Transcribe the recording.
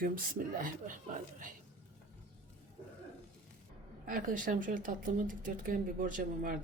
Bismillahirrahmanirrahim. Arkadaşlarım, şöyle tatlımı dikdörtgen bir borcamım vardı.